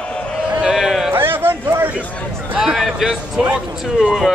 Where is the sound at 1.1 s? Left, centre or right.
Right.